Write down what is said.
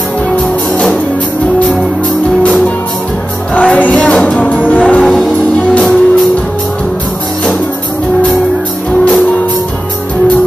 I am alone.